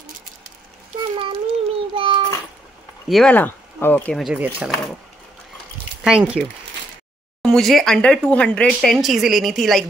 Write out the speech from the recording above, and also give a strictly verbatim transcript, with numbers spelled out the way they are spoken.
ये वाला? ओके, मुझे भी अच्छा लगा वो। Thank you. मुझे under two hundred ten चीज़ें लेनी थी, लाइक।